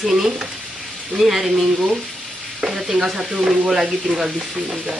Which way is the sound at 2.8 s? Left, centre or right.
Centre.